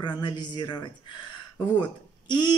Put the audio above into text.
Проанализировать. Вот. И